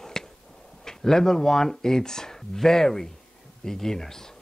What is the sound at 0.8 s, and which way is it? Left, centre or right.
Speech, centre.